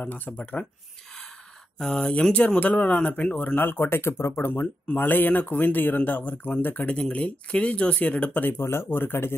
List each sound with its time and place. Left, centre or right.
0.0 s speech: left
1.8 s speech: centre; by 6.9 s left
6.9 s speech: centre
8.5 s speech: left